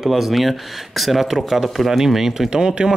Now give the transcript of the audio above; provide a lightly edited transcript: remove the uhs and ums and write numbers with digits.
Pelas linhas que será trocada por alimento. Então eu tenho uma